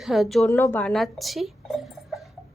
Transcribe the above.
জন্য বানাচ্ছি।